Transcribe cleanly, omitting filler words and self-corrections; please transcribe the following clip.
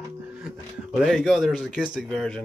Well, there you go. There's an acoustic version.